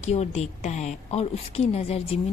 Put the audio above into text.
की ओर देखता है और उसकी नज़र जिमिन।